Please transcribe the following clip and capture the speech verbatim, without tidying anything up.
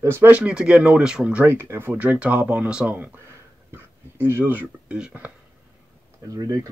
Especially to get noticed from Drake and for Drake to hop on the song. It's just, it's, it's ridiculous.